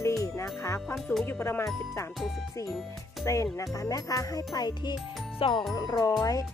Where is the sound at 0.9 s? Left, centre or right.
Centre.